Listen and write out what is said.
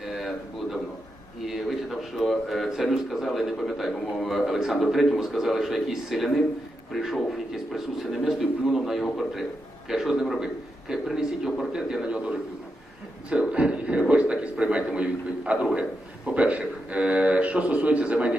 Це було давно. І вичитав, що царю сказали, не пам'ятаю, по-моєму, Олександру Третьому сказали, що якийсь селянин прийшов в якесь присутственне місто і плюнув на його портрет. Каже, що з ним робити? Каже, принесіть його портрет, я на нього теж плюну. Це ось так і сприймайте мою відповідь. А друге, по-перше, що стосується земельних